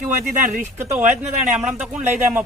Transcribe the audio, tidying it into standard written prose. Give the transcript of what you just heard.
હોય તાણ રિસ્ક તો હોય જ ને તાણે. હમણાં તો કોણ લઈ જાય?